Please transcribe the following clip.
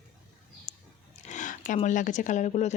কেমন লাগছে কালারগুলো?